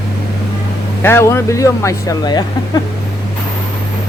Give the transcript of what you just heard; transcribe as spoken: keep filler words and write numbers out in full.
He, onu biliyorum maşallah ya.